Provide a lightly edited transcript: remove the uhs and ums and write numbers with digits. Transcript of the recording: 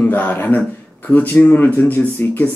라는 그 질문을 던질 수 있겠습니까?